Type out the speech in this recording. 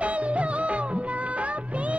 నా.